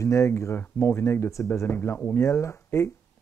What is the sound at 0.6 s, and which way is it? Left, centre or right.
Speech, left.